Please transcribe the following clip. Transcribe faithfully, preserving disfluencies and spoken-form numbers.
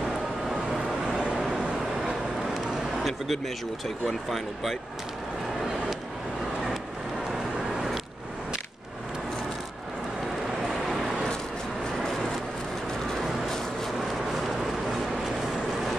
And for good measure, we'll take one final bite.